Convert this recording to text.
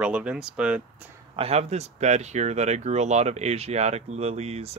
Relevance, but I have this bed here that I grew a lot of Asiatic lilies.